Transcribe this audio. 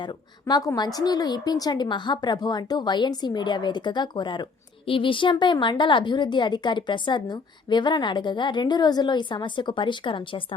మాకు మంచినీళ్లు ఇప్పించండి మహాప్రభు అంటూ వైఎన్సీ మీడియా వేదికగా కోరారు. ఈ విషయంపై మండల అభివృద్ధి అధికారి ప్రసాద్ను వివరణ అడగగా 2 రోజుల్లో ఈ సమస్యకు పరిష్కారం చేస్తాం.